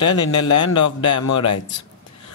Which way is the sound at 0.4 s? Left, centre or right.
Left.